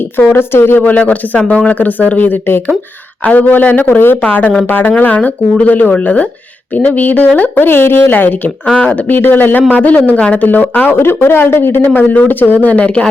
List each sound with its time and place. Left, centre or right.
0.2 s speech: left
8.6 s speech: centre
9.0 s speech: left